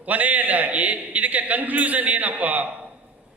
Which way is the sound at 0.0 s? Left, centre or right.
Right.